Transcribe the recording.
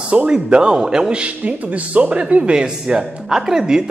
Solidão é um instinto de sobrevivência. Acredita?